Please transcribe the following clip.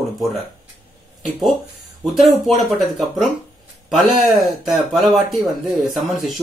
ஒன்று போடுறார். இப்போ உத்தரவு போடப்பட்டதுக்கு அப்புறம் பல வாட்டி வந்து சம்மன்ஸ் இஷ்யூ.